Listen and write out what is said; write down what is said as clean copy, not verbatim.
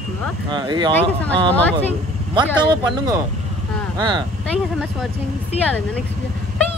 Thank you so much for watching. மறக்காம பண்ணுங்க. Thank you so much for watching. See you all in the next video.